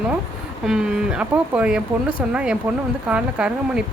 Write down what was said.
அப்போது இப்போ என் பொண்ணு சொன்னால், என் பொண்ணு வந்து காலைல கருகமணி.